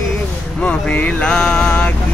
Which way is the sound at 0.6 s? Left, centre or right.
Centre.